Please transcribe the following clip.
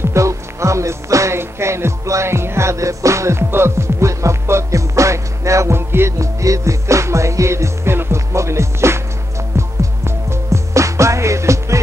Dope, I'm insane, can't explain how that bullet fucks with my fucking brain. Now I'm getting dizzy cause my head is spinning from smoking that chick. My head is spinning.